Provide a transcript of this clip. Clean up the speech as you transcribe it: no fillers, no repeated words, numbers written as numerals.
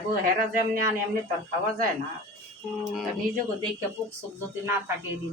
হেরা যেমনি আনে এমনি তো আর খাওয়া যায় না। নিজেকে দেখে পোক সোক যদি না থাকে।